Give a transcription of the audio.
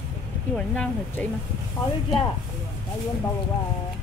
Ib ua naj hauv tsev mas.